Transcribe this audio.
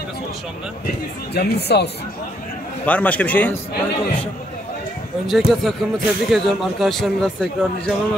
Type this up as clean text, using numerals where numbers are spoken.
Canınız sağ olsun. Var mı başka bir şey? Ben konuşacağım. Öncelikle takımı tebrik ediyorum. Arkadaşlarım biraz tekrarlayacağım ama.